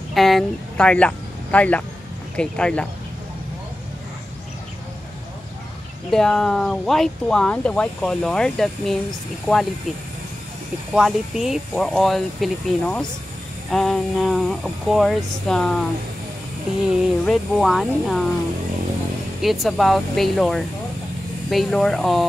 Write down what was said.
And Tarlac. Tarlac. Okay, Tarlac. The white one, the white color, that means equality. Equality for all Filipinos. And of course, the red one, it's about valor. Valor.